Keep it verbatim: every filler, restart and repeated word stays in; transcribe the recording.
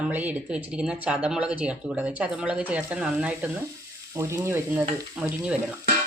നമ്മൾ ഈ എടുത്ത് വെച്ചിരിക്കുന്ന ചതമുളക് ചേർത്ത് കൊടുക്കുക. ചതമുളക് ചേർത്ത് നന്നായിട്ടൊന്ന് മുരിഞ്ഞ് വരുന്നത് മുരിഞ്ഞ് വരണം.